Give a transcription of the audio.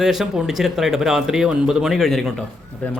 ഏകദേശം പോണ്ടിച്ചേരി എത്രയായിട്ട് അപ്പോൾ രാത്രി 9 മണി കഴിഞ്ഞിരിക്കും കേട്ടോ. അപ്പോൾ നമ്മൾ